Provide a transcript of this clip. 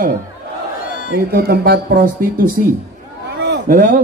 Itu tempat prostitusi. Betul?